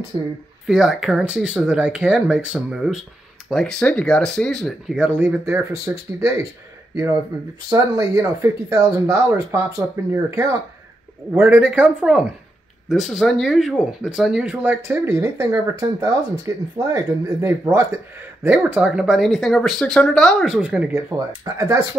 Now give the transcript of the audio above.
Into fiat currency so that I can make some moves. Like I said, you got to season it. You got to leave it there for 60 days. You know, if suddenly, $50,000 pops up in your account, where did it come from? This is unusual. It's unusual activity. Anything over 10,000 is getting flagged. And they brought that. They were talking about anything over $600 was going to get flagged. That's